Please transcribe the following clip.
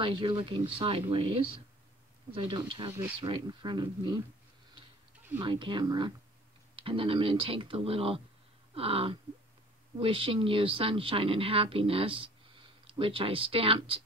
You're looking sideways, because I don't have this right in front of me, my camera. And then I'm going to take the little wishing you sunshine and happiness, which I stamped.